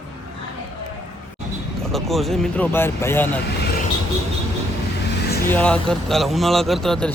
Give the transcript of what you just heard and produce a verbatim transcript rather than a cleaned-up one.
તડકો છે મિત્રો બહાર ભયાનક. શિયાળા કરતા, ઉનાળા કરતા અત્યારે.